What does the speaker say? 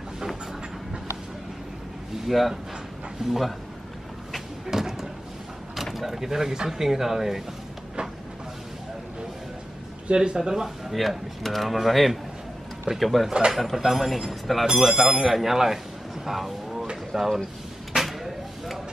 3, 2. Bentar, kita lagi syuting soalnya. Bisa di starter, Pak? Iya, bismillahirrahmanirrahim. Percobaan starter pertama nih setelah 2 tahun nggak nyala ya. Setahun. Setahun.